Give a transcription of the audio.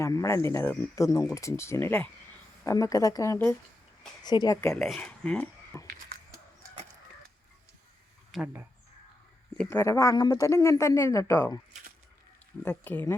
നമ്മളെന്തിനാ തിന്നും കുടിച്ചും ചെയ്യുന്നു അല്ലേ? നമുക്കിതൊക്കെ അങ്ങോട്ട് ശരിയാക്കല്ലേ? കണ്ടോ, ഇതിപ്പോൾ വാങ്ങുമ്പോൾ തന്നെ ഇങ്ങനെ തന്നെയായിരുന്നു കേട്ടോ. ഇതൊക്കെയാണ്.